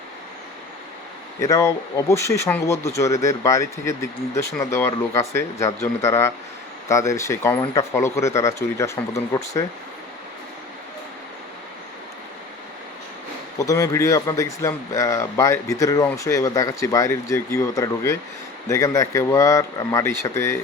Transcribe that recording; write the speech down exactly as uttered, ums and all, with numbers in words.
এরা অবশ্যই সংঘবদ্ধ চোর, এদের বাড়ি থেকে দিক নির্দেশনা দেওয়ার লোক আছে, যার জন্য তারা তাদের সেই কমান্ডটা ফলো করে তারা চুরিটা সম্পাদন করছে। প্রথমে ভিডিও আপনার দেখেছিলাম ভিতরের অংশ, এবার দেখাচ্ছি বাইরের যে কীভাবে তারা ঢোকে। দেখেন একেবারে মাটির সাথে।